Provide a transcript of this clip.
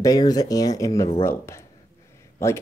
Bear's ant in the rope. Like,